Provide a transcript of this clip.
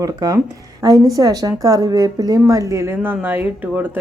കൊടുക്കാം. അതിന് ശേഷം കറിവേപ്പിലയും മല്ലിയിലയും നന്നായി ഇട്ട് കൊടുത്തിട്ട്.